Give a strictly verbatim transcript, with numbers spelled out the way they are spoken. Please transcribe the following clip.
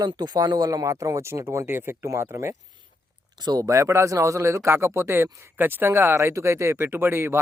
తుఫాను వల్ల మాత్రం వచ్చినటువంటి ఎఫెక్ట్ మాత్రమే. సో భయపడాల్సిన అవసరం లేదు. కాకపోతే ఖచ్చితంగా రైతుకైతే పెట్టుబడి.